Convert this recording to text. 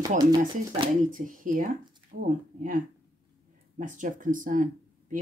Important message that they need to hear. Oh, yeah. Message of concern. Be